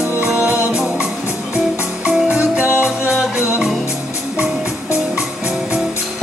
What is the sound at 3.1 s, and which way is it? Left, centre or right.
Music, centre.